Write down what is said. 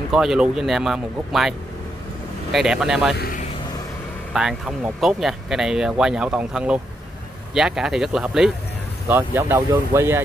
Có giao lưu với anh em một gốc mai. Cây đẹp anh em ơi. Tàn thông một cốt nha. Cây này qua nhạo toàn thân luôn. Giá cả thì rất là hợp lý. Rồi, giờ đầu vô quay.